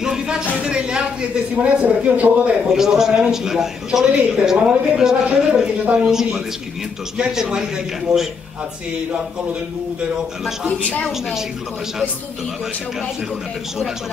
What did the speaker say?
Non vi faccio vedere le altre testimonianze perché io non ci ho avuto tempo, devo fare una mentira. C'ho le lettere, ma non le faccio vedere perché ci stanno gli indirizzi. Gente guarita di tumore al seno, al collo dell'utero. Ma qui c'è un medico, in questo video c'è un medico che cura.